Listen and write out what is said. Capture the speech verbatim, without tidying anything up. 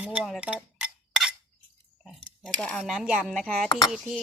ม่วงแล้วก็ แล้วก็เอาน้ำยำนะคะที่ที่